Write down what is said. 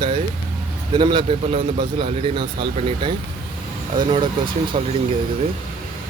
தினமலர் பேப்பரில் வந்து பஸ்ஸில் ஆல்ரெடி நான் சால்வ் பண்ணிட்டேன். அதனோட கொஸ்டின்ஸ் ஆல்ரெடி இங்கே இருக்குது.